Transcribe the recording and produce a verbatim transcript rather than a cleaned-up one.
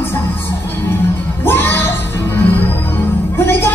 House. Well, when they got